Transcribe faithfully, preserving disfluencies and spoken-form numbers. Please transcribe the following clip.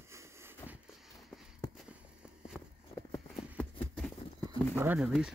But at least.